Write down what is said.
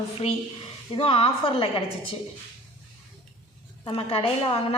Free. இதுவும் ஆஃபரில் கிடச்சிச்சு. நம்ம கடையில் வாங்கினா.